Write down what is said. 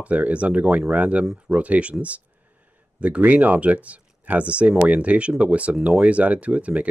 There is undergoing random rotations. The green object has the same orientation, but with some noise added to it to make